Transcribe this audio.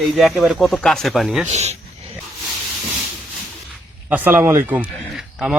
এই যে একেবারে কত কাছে পানি। হ্যাঁ, আসসালামু আলাইকুম। আমার।